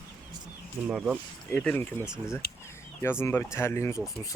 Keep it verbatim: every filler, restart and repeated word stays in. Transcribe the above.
Bunlardan edinin kümesinize. Yazında bir terliğiniz olsun.